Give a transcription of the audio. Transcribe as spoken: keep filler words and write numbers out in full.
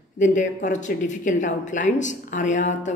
ഇതിന്റെ കുറച്ച് difficult outlines അറിയാത്ത.